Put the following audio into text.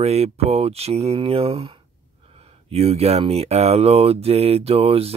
Pocino. You got me aloe de doze.